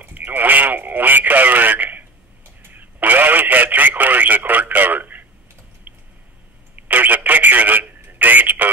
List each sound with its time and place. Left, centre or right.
0.0 s radio: right
5.9 s a sound: right
6.7 s telephone: right